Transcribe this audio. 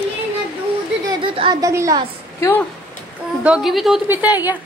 ना दूध दे दो तो आधा गिलास। क्यों, डॉगी भी दूध पीता है क्या?